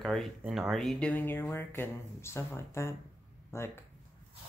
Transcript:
Are you doing your work and stuff like that? Like,